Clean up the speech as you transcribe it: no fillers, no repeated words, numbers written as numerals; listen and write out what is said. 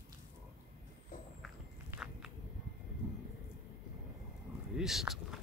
East.